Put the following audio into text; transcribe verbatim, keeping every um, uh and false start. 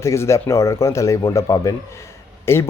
থেকে যদি আপনি অর্ডার করেন তাহলে এই বোনটা পাবেন। এই।